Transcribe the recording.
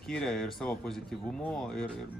Skyrė ir savo pozityvumu, ir.